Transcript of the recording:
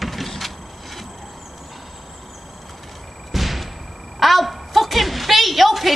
I'll fucking beat you up.